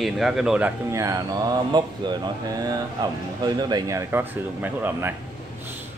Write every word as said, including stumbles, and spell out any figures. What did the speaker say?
Nhìn các cái đồ đạc trong nhà nó mốc rồi nó sẽ ẩm, hơi nước đầy nhà thì các bác sử dụng máy hút ẩm này.